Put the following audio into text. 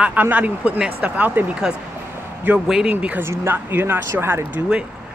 I'm not even putting that stuff out there because you're waiting because you're not sure how to do it.